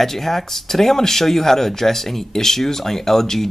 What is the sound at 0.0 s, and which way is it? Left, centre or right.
Speech, centre.